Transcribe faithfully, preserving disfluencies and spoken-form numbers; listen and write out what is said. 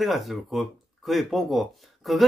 그래가지고 그, 그게 보고 그거.